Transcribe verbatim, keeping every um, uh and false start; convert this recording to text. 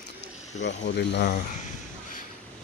Debajo de la.